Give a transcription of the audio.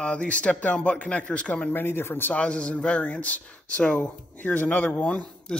These step-down butt connectors come in many different sizes and variants. So here's another one. This